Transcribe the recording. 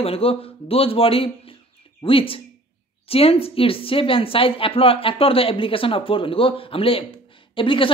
भनेको those body which change its shape and size after the application of force भनेको हामीले application.